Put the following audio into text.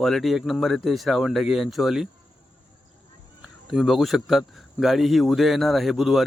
Quality एक number येते श्रावण ढगे यांच्यावाली. तुम्ही बघू शकतात, गाडी ही उद्या येणार आहे बुधवारी.